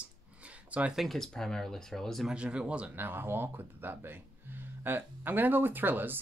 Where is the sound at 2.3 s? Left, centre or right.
Right.